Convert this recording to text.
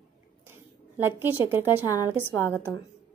Lucky Chakrika ఛానల్కి స్వాగతం.